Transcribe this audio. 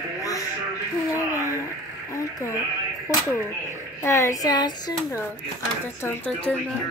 Uncle.